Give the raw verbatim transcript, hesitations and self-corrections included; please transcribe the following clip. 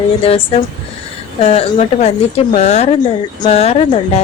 കഴിഞ്ഞ ദിവസം ഇങ്ങോട്ട് വന്നിട്ട് മാറുന്ന മാറുന്നുണ്ടായിരുന്നു.